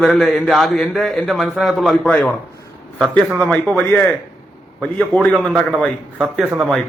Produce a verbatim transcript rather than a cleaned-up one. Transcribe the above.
വരല്ലേ. എന്റെ ആഗ്രഹം, എന്റെ എന്റെ മനസ്സിനകത്തുള്ള അഭിപ്രായമാണ്. സത്യസന്ധമായി, ഇപ്പൊ വലിയ വലിയ കോടികളൊന്നും ഉണ്ടാക്കേണ്ട ഭായി, സത്യസന്ധമായിട്ട്.